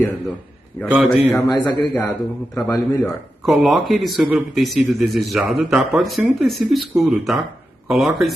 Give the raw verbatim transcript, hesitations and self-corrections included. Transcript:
Eu acho que vai ficar mais agregado, um trabalho melhor. Coloque ele sobre o tecido desejado, tá? Pode ser um tecido escuro, tá? Coloca.